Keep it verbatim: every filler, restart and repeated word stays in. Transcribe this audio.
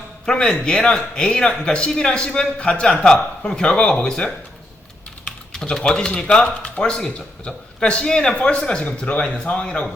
그러면 얘랑 A랑 그러니까 십이랑 십은 같지 않다. 그럼 결과가 뭐겠어요? 그렇죠. 거짓이니까 false겠죠. 그죠? 그러니까 C에는 false가 지금 들어가 있는 상황이라고.